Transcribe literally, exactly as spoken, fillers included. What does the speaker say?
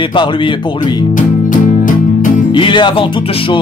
Par lui et pour lui. Il est avant toute chose.